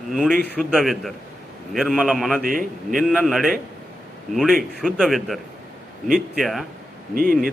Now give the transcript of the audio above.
ನುಡಿ ಶುದ್ಧವಿದ್ದರೆ, ನಿರ್ಮಲ ಮನದಿ ನಿನ್ನ ನಡೆ ನುಡಿ ಶುದ್ಧವಿದ್ದರೆ, ನಿತ್ಯ ನೀ.